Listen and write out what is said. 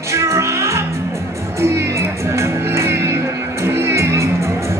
Drop.